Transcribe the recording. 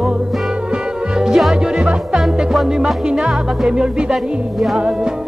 Ya lloré bastante cuando imaginaba que me olvidarías.